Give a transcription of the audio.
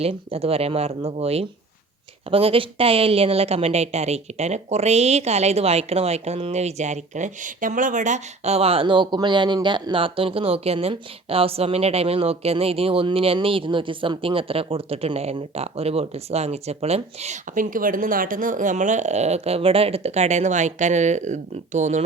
അത് പറയാൻ മറന്നുപോയി. അപ്പോൾ നിങ്ങൾക്ക് ഇഷ്ടമായോ ഇല്ലേ എന്നുള്ള കമൻറ്റായിട്ട് അറിയിക്കട്ടെ. അങ്ങനെ കുറേ കാലം ഇത് വാങ്ങിക്കണം വാങ്ങിക്കണം എന്നിങ്ങനെ വിചാരിക്കണേ. നമ്മളവിടെ നോക്കുമ്പോൾ ഞാൻ എന്റെ നാത്തൂനിക്ക് നോക്കിയന്ന് ഹൗസ് വാമിന്റെ ടൈമിൽ നോക്കിയന്ന് ഇതിന് ഒന്നിന് തന്നെ 200 സംതിങ് അത്ര കൊടുത്തിട്ടുണ്ടായിരുന്നു കേട്ടോ ഒരു ബോട്ടിൽസ് വാങ്ങിച്ചപ്പോൾ. അപ്പോൾ എനിക്ക് ഇവിടുന്ന് നാട്ടിൽ നിന്ന് നമ്മൾ ഇവിടെ എടുത്ത് കടയിൽ നിന്ന് വാങ്ങിക്കാനൊരു തോന്നണു.